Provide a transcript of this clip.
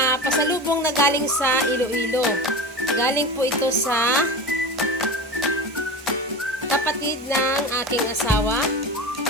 Pasalubong na galing sa Iloilo. Galing po ito sa kapatid ng aking asawa.